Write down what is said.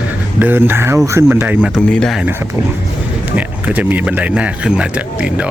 เดินเท้าขึ้นบันไดมาตรงนี้ได้นะครับผม เนี่ยก็จะมีบันไดหน้าขึ้นมาจากตีนดอย